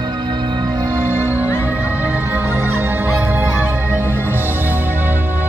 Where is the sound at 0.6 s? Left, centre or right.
Right.